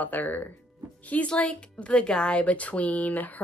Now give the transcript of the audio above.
He's like the guy between